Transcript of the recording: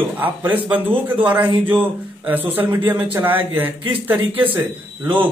आप प्रेस बंधुओं के द्वारा ही जो सोशल मीडिया में चलाया गया है, किस तरीके से लोग।